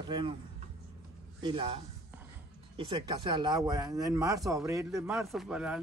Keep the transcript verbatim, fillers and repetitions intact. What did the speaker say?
Terreno. Y la y se escasea el agua en marzo, abril, de marzo para.